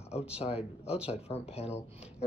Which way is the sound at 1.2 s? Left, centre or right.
Left.